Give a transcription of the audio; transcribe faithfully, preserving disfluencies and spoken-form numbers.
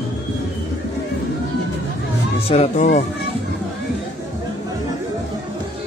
Eso era todo.